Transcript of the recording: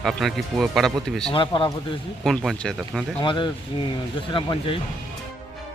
আপনার কি পাড়া প্রতিবেশী? আমরা পাড়া প্রতিবেশী। কোন পঞ্চায়েত আপনাদের? আমাদের জসিরাম পঞ্চায়েত।